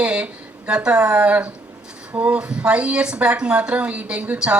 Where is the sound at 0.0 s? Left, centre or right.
Centre.